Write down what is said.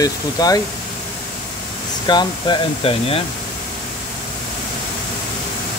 Jest tutaj skan PNT, nie?